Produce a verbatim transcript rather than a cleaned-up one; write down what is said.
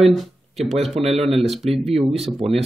Que puedes ponerlo en el split view y se pone.